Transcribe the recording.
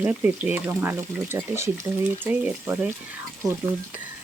পেঁপে এবং আলুগুলো যাতে সিদ্ধ হয়ে যায়। এরপরে হলুদ।